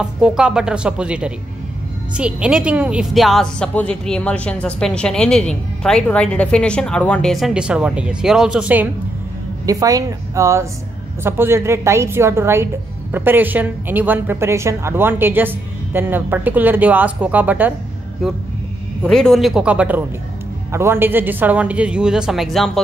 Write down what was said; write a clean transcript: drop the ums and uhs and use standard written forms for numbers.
Of cocoa butter suppository. See, anything if they ask, suppository, emulsion, suspension, anything, try to write the definition, advantages and disadvantages. Here also same, define suppository types you have to write, preparation, any one preparation, advantages, then particular they ask cocoa butter, you read only cocoa butter only. Advantages, disadvantages, use some example.